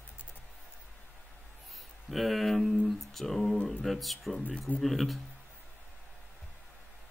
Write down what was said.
So let's probably Google it.